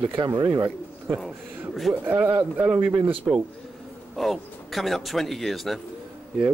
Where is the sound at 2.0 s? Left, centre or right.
Right.